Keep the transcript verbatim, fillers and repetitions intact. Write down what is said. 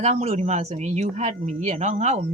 ကြောင့်မလို့ဒီမှာဆိုရင် you hurt me တဲ့နော်ငါ့ကို။